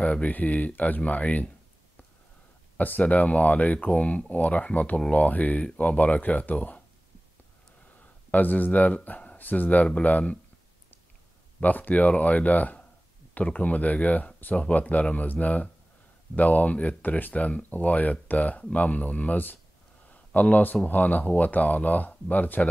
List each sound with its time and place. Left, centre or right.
0.0 s speech: left
2.8 s speech: left
8.3 s speech: left
11.6 s speech: left